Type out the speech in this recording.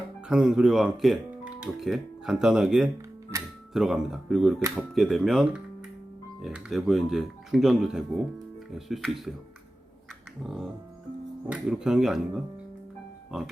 하는 소리와 함께 이렇게 간단하게 들어갑니다. 그리고 이렇게 덮게 되면 내부에 이제 충전도 되고 쓸 수 있어요. 이렇게 하는 게 아닌가?